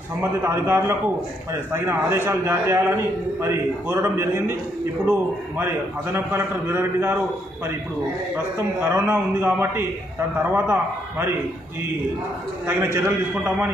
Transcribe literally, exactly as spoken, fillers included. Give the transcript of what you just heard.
సంబంధిత అధికారులకు మరి తగిన ఆదేశాలు జారీ చేయాలని మరి కోరడం జరిగింది. ఇప్పుడు మరి అదనపు కలెక్టర్ వీరారెడ్డి గారు మరి ఇప్పుడు ప్రస్తుతం కరోనా ఉంది కాబట్టి దాని తర్వాత మరి ఈ తగిన చర్యలు తీసుకుంటామని.